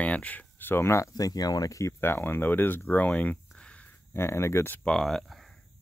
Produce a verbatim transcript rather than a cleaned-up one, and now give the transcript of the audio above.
Branch, so I'm not thinking I want to keep that one, though it is growing in a good spot.